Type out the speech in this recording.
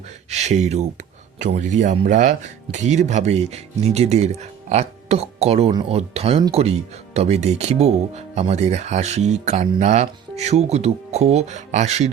সেই রূপ। যদি আমরা ধীরভাবে নিজেদের আত্মকরণ অধ্যয়ন করি, তবে দেখিব আমাদের হাসি কান্না, সুখ দুঃখ, আশীর্বাদ।